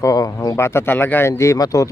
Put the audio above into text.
Oh, ang bata talaga hindi matuto.